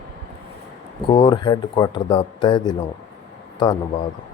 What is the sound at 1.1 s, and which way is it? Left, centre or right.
Speech, centre.